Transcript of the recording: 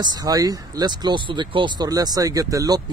Less high, less close to the coast, or less I get a lot